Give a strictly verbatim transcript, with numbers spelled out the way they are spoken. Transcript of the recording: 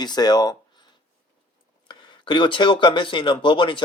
있어요. 그리고 최고가 매수인은 법원이.